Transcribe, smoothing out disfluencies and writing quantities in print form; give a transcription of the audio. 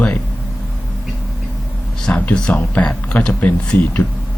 วย 3.28 ก็จะเป็น